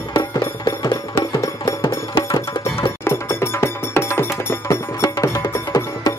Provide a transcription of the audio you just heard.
(no speech)